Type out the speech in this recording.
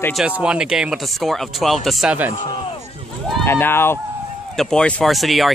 They just won the game with a score of 12-7. And now the boys varsity are